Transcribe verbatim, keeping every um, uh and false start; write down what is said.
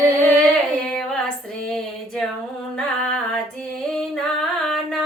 એવા શ્રી જમુનાજીના.